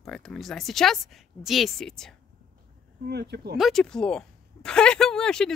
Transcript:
Поэтому не знаю. Сейчас 10. Ну, тепло. Но тепло. Поэтому мы вообще не